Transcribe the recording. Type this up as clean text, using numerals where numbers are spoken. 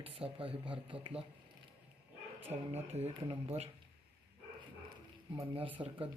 साप आहे भारतातला. चावण्यात एक नंबर, म्हणण्यासारखा.